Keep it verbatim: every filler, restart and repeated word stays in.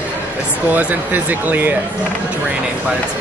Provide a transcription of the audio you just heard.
The school isn't physically draining, but it's